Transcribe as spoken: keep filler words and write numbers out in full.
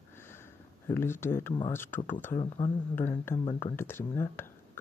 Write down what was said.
Release date March two, two thousand one. Running time one twenty-three minutes.